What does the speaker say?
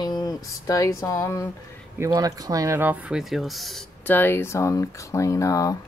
StazOn. You want to clean it off with your StazOn cleaner.